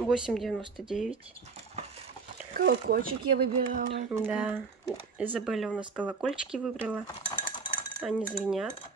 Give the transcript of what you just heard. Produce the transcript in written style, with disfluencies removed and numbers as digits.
8,99. Колокольчик я выбирала. Да, Изабелла у нас колокольчики выбрала. Они звенят.